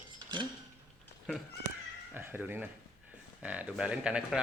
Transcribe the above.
อ่ะไปดูนี่นะ ดูแมวเล่นกันนะครั